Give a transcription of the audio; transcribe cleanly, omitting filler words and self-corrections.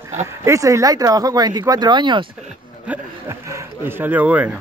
Ese slide trabajó 44 años. Y salió bueno.